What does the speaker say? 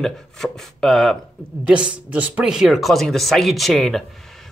The spring here causing the saggy chain.